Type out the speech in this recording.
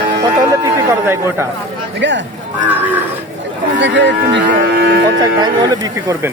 কত হলে বিক্রি করা যায় গরুটা? 50 ভাঙে হলে বিক্রি করবেন।